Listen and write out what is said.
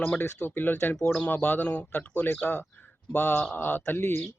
అలమటిస్తూ పిల్లలు చనిపోవడం, ఆ బాధను తట్టుకోలేక ఆ తల్లి.